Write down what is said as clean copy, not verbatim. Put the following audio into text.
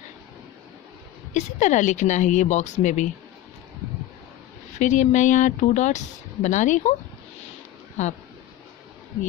इसी तरह लिखना है ये बॉक्स में भी। फिर ये मैं यहाँ 2 डॉट्स बना रही हूँ। आप।